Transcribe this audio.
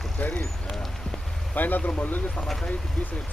Το ξέρεις; Πάει ένα δρομολόγιο, σταματάει την πίστα.